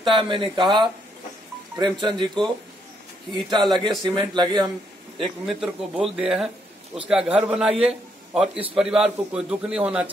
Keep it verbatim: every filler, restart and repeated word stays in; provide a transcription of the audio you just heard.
मैंने कहा प्रेमचंद जी को कि ईटा लगे, सीमेंट लगे, हम एक मित्र को बोल दिए हैं उसका घर बनाइए और इस परिवार को कोई दुख नहीं होना चाहिए।